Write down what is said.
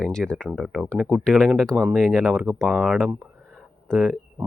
Arrange ചെയ്തിട്ടുണ്ട് കേട്ടോ. പിന്നെ കുട്ടികളെ കൊണ്ടൊക്കെ വന്നു കഴിഞ്ഞാൽ അവർക്ക് പാടത്ത്.